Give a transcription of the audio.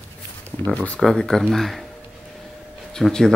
उधर उसका भी करना है। चूची।